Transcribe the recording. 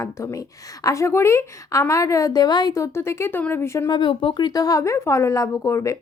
মাধ্যমেই। আশা করি আমার দেওয়া এই তথ্য থেকে তোমরা ভীষণভাবে উপকৃত হবে, ফললাভও করবে।